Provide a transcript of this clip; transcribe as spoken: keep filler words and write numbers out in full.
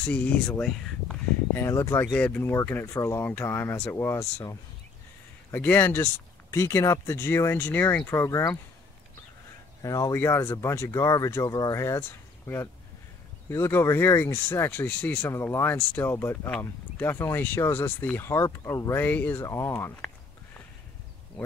See easily, and it looked like they had been working it for a long time as it was. So again, just peeking up the geoengineering program, and all we got is a bunch of garbage over our heads. We got, you look over here, you can actually see some of the lines still, but um, definitely shows us the HAARP array is on.